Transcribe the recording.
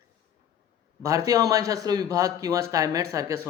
भारतीय हवामानशास्त्र विभाग किंवा स्कायमॅटसारख्या.